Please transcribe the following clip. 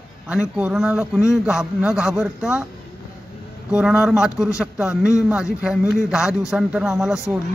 आणि कोरोनाला कुणी न घाबरता कोरोनावर मात करू शकता. मी माझी फॅमिली 10 दिवसानंतर आम्हाला सोडली.